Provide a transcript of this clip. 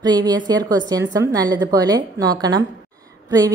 Previous year ക്വസ്റ്റ്യൻസും നല്ലതുപോലെ നോക്കണം.